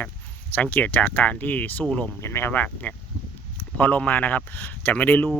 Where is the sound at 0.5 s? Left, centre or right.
Left.